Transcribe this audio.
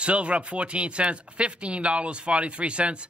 Silver up 14 cents, $15.43.